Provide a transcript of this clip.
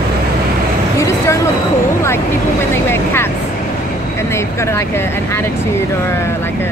You just don't look cool. Like people when they wear caps and they've got like an attitude or like a